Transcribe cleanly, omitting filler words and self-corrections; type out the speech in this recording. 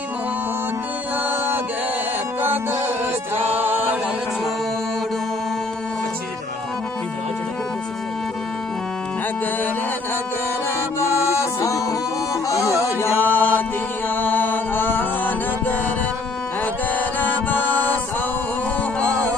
मौत आगे कद जान छोड़ूं। नगर नगर बसाऊं हयातियां, नगर नगर बसाऊं।